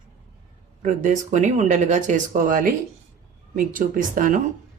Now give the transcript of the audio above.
రుద్దేసుకొని ఉండలుగా చేసుకోవాలి. మీకు చూపిస్తాను.